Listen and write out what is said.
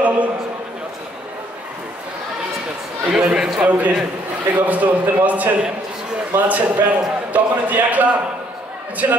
Ikke rigtigt. Det er okay. Jeg kan godt forstå. Den var også tæt. Meget tæt battle. Dommerne, de er klar. Vi tæller.